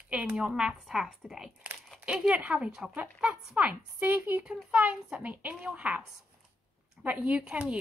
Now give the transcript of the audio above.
in your maths task today. If you don't have any chocolate, that's fine. See if you can find something in your house that you can